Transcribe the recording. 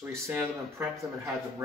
So we sanded them and prepped them and had them